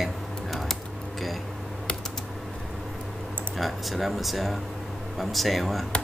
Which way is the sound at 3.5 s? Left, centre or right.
Centre.